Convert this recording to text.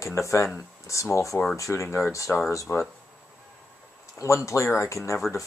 Can defend small forward shooting guard stars, but one player I can never defend.